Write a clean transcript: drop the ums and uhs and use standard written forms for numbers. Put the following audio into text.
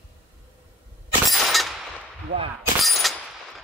Wow.